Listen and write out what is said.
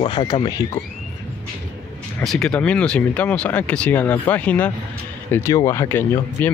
Oaxaca, México. Así que también los invitamos a que sigan la página El Tío Oaxaqueño. Bien.